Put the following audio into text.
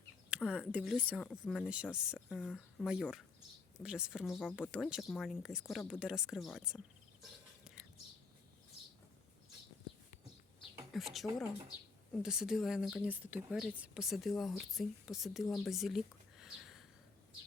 Дивлюся, в мене зараз майор вже сформував бутончик маленький, скоро буде розкриватися. Вчора досадила я наконец-то той перець, посадила огурці, посадила базилік.